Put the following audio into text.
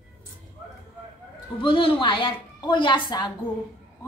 Obodo nwa ya ọ ya sago.